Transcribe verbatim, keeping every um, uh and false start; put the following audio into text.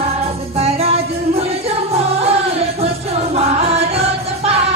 बरा झुमुर झुमुर।